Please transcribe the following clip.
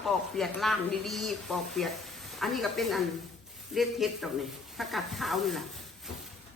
ปอกเปียกล้างดีๆปอกเปียก อันนี้ก็เป็นอัน เล็ดเทสตรงนี้ผักกาดขาวนี่แหละ